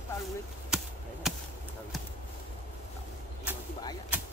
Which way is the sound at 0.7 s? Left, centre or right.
Centre.